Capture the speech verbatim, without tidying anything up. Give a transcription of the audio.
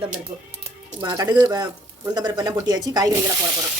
உளுந்தம்பருப்பு, கடுகு, உளுந்தம்பருப்பு எல்லாம் பொட்டியாச்சு. காய்கறிகளை போட போகிறோம்.